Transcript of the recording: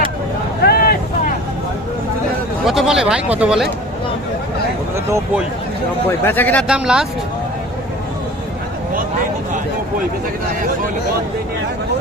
কত বলে ভাই, কত বলে? 90। 90। বেচা কেনার দাম লাস্ট?